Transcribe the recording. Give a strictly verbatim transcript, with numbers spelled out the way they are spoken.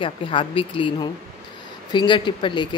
आपके हाथ भी क्लीन हो। फिंगर टिप पर लेके।